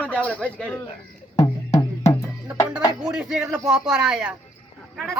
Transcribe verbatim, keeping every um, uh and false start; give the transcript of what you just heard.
தேவையில்ல, பேச்சு கேளு. இந்த பொண்டை கூடிய சீக்கிரத்துல போக போறாயா.